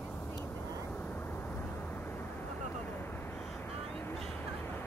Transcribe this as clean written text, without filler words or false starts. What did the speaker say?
You see that? Oh, I know.